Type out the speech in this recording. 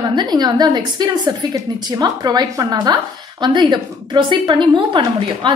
வந்து நீங்க வந்து அந்த எக்ஸ்பீரியன்ஸ் சர்டிஃபிகேட் நிச்சயமா ப்ரொவைட் பண்ணாதான் வந்து இதை ப்ரொசீட் பண்ணி மூவ் பண்ண முடியும்.